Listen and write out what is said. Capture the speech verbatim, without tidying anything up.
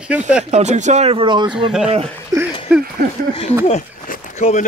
I'm too tired for all this swimming around. Coming.